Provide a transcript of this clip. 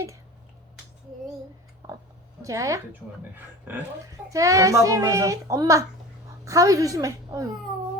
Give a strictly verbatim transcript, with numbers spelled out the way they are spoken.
재아야? 대충 하네. 재아야 엄마 seaweed. 엄마 가위 조심해. 어휴.